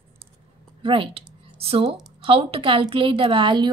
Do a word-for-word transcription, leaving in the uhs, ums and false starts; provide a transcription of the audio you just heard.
Right. So how to calculate the value